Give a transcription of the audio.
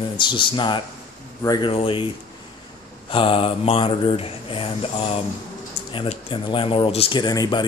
It's just not regularly monitored, and the landlord will just get anybody.